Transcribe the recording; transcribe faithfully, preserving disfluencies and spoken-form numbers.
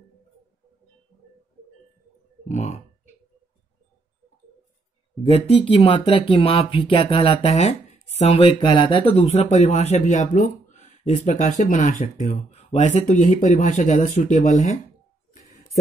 माप। गति की मात्रा की माप ही क्या कहलाता है? संवेग कहलाता है। तो दूसरा परिभाषा भी आप लोग इस प्रकार से बना सकते हो। वैसे तो यही परिभाषा ज्यादा सूटेबल है।